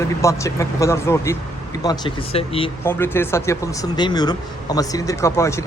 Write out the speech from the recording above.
Bir bant çekmek bu kadar zor değil. Bir bant çekilse iyi. Komple tesisat yapılsın demiyorum ama silindir kapağı için.